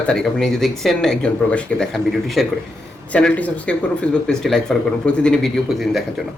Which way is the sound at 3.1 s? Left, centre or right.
Centre.